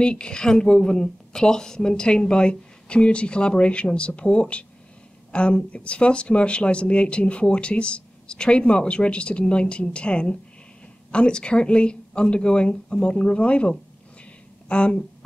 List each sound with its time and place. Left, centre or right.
0.0 s speech: centre